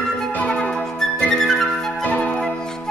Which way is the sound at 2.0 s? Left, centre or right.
Left.